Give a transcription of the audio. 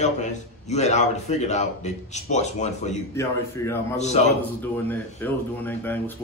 Helping, you had already figured out that sports wasn't for you. Yeah, I already figured out. My little brothers was doing that. They was doing that thing with sports.